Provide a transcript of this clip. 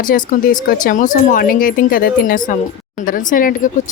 చేసుకుని తీసుకొచ్చాము. So morning అయితే ఇంకా అదే తినేసాము. అందరం సైలెంట్గా.